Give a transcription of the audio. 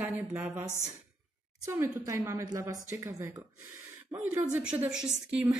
Dla Was. Co my tutaj mamy dla Was ciekawego? Moi drodzy, przede wszystkim